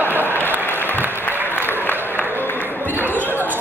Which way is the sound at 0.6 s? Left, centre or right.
Left.